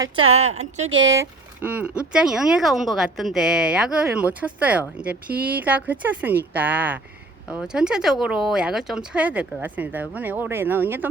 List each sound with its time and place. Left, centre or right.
0.3 s a woman's voice: right
0.9 s speech: right
1.1 s a woman's voice: centre